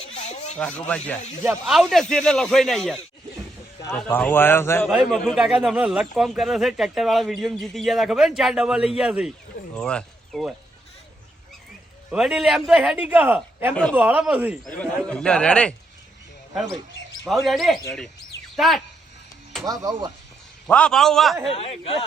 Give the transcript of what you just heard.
વાઘુબા. જેમ આઉટ જ છે એટલે લખોય નહીં યાર. તો ભાવ આવ્યો છે. ભાઈ, મફુ કાકા હમણાં લક કોમ કરે છે. ટ્રેક્ટર વાળા વિડીયો જીતી ગયા હતા, ખબર ને? ચાર ડબલ લઈ ગયા છે. હોવે. ઓવે. વડીલ, એમ તો હેડી કહ, એમ તો દોડા પછી. એટલે રેડી. હેડ ભાઈ, ભાવ ready? Ready. Start. વાહ ભાઉ વાહ. વાહ ભાવ વાહ.